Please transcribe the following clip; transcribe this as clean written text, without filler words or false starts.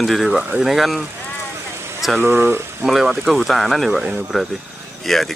Sendiri Pak, ini kan jalur melewati kehutanan ya Pak ini berarti? Iya, di